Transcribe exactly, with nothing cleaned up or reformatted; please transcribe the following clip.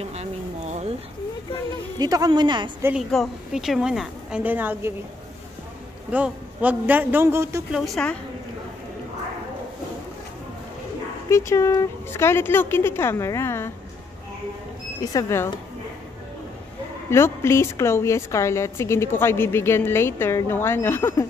Yung aming mall. Dito ka muna. Dali, go. Picture muna. And then I'll give you. Go. Wag da, don't go too close, ha? Picture. Scarlett, look in the camera. Isabel. Look, please, Chloe, Scarlett. Sige, hindi ko kayo bibigyan later nung ano.